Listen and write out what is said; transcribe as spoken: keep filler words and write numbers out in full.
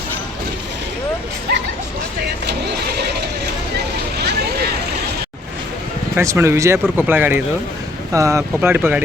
Friends ನೋಡಿ, ವಿಜಯಪುರ ಕೊಪ್ಪಳ ಗಾಡಿ ಇದು. ಆ, ಕೊಪ್ಪಳ ಡಿಪೋ ಗಾಡಿ.